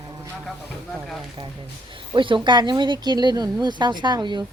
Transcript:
ขอบคุณมากครับ ขอบคุณมากครับ โอ้ยสงกรานต์ยังไม่ได้กินเลยหนุนมือเศร้าๆอยู่